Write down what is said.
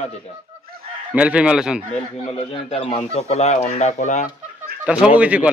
Mail female ଅଛନ୍। Mail female ଅଛନ୍। ତାର ମାଂସ କଲା, ଅଣ୍ଡା କଲା, ତାର ସବୁ କିଛି କଲା।